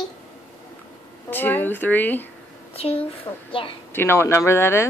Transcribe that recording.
2, 3? 2, 4, yeah. Do you know what number that is?